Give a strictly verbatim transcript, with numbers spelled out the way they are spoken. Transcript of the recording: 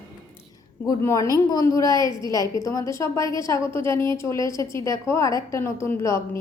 Good morning বন্ধুরা, HD লাইফে তোমাদের সবাইকে স্বাগত জানিয়ে চলে এসেছি দেখো আর একটা নতুন ব্লগ নিয়ে।